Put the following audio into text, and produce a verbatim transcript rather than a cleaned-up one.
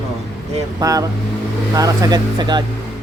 Oh, thirty. Para, para sagad-sagad.